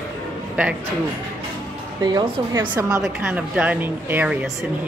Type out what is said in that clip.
Back to, they also have some other kind of dining areas in here.